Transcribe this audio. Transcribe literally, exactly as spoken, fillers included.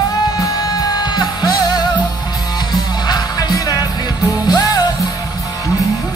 I ain't asking for much.